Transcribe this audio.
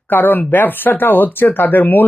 কারণ ব্যবসাটা হচ্ছে তাদের মূল।